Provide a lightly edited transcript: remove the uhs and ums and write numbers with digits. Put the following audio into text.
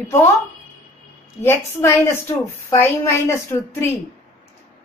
இப்போ x minus 2, 5 minus 2, 3.